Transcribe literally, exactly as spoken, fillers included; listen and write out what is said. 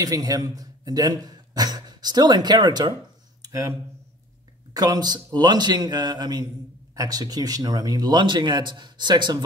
Him, and then, still in character, um, comes lunging, uh, I mean, executioner, I mean, lunging at Saxon.